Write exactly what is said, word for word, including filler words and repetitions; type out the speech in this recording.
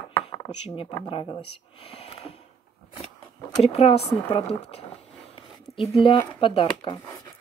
Очень мне понравилось. Прекрасный продукт и для подарка.